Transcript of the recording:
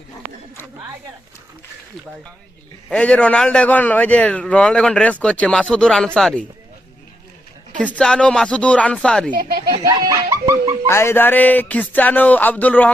এই যে রোনাল্ডো এখন, ওই যে রোনাল্ডো এখন ড্রেস করছে, মাসুদুর আনসারি, খ্রিস্টানো মাসুদুর আনসারি। আর এধারে খ্রিস্টানো আব্দুল রহমান।